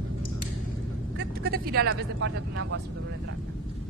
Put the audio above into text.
Câte filiale aveți de partea dumneavoastră, domnule Dragnea?